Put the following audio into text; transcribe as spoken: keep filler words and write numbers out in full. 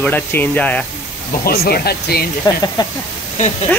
बड़ा चेंज आया, बहुत बड़ा चेंज है।